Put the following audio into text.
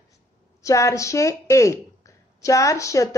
401, 4.